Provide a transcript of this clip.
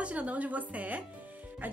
Página de onde você é. A